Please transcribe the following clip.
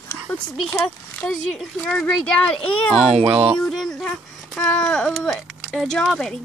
It's because you're a great dad and you didn't have a job anymore.